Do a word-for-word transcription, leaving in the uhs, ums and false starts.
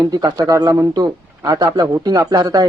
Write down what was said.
ती कास्तकारला म्हणतो, आता आपला व्होटिंग आपल्या हातात आहे.